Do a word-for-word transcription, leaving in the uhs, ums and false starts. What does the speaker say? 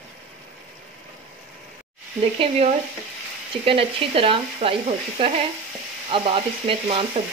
देखें viewers, chicken अच्छी तरह फ्राई हो चुका है। अब आप इसमें तमाम सब्ज़ी।